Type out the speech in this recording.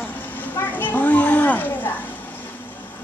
Oh yeah.